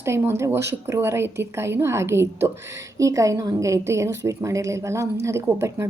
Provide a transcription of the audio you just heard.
Time ಅಂದರೆ ಹೋದ ಶುಕ್ರವಾರ ಎತ್ತಿದ ಕಾಯಿನೂ ಹಾಗೆ ಇತ್ತು, ಈ ಕಾಯಿನೂ ಹಾಗೆ ಇತ್ತು. ಏನೂ ಸ್ವೀಟ್ ಮಾಡಿರಲಿಲ್ವಲ್ಲ, ಅದಕ್ಕೆ ಒಬ್ಬಟ್ಟು.